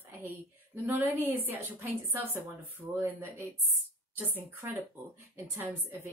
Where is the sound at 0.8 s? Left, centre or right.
Right.